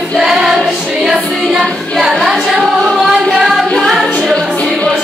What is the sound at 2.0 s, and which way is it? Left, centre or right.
Music, centre.